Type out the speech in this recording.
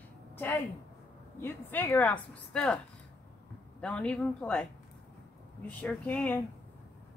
Tell you, you can figure out some stuff. Don't even play. You sure can.